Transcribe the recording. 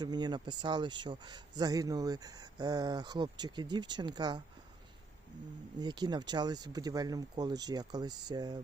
Мені написали, що загинули хлопчик і дівчинка, які навчались в будівельному коледжі. Я колись.